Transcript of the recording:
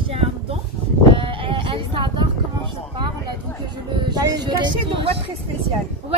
J'ai un don. Elles adorent comment je parle, donc je le T'as une cachet de voix très spéciale.